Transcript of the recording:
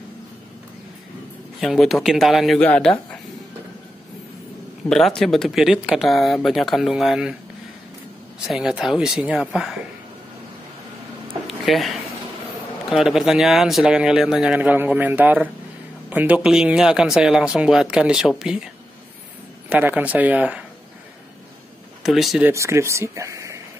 Yang butuh kintalan juga ada. Berat ya batu pirit karena banyak kandungan, saya nggak tahu isinya apa. Oke, kalau ada pertanyaan silahkan kalian tanyakan di kolom komentar. Untuk linknya akan saya langsung buatkan di Shopee. Ntar akan saya tulis di deskripsi.